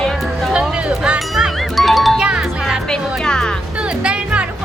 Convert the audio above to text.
เครื่องดื่มใช่ทุกอย่างเลยนะ เป็นทุกอย่าง ตื่นเต้นมากทุก